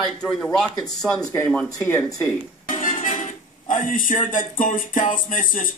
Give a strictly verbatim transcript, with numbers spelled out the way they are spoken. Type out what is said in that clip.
During the Rockets-Suns game on T N T. Are you sure that Coach Cal's message?